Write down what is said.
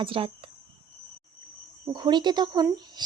মাঝরাত। ঘড়িতে তখন।